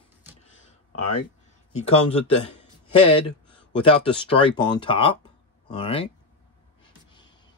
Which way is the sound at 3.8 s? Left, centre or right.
Centre.